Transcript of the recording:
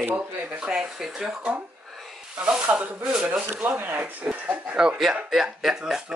Ik hoop dat je bij 5 weer terugkomt. Maar wat gaat er gebeuren? Dat is het belangrijkste. Oh, ja.